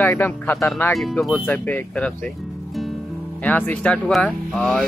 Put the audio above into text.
एकदम खतरनाक इसको बोल सकते हैं एक तरफ से। यहाँ से स्टार्ट हुआ है और।